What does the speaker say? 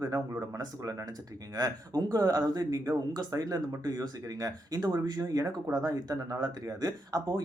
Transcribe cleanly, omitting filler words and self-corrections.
உங்களோட மனசுக்குள்ள நினைச்சிட்டு இருக்கீங்க. அதாவது நீங்க உங்க சைட்ல இருந்து மட்டும் யோசிக்கிறீங்க. இந்த ஒரு விஷயம் எனக்கு கூட தான் இத்தன நாளா தெரியாது. அப்போ.